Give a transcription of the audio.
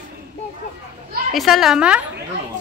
Isa lama?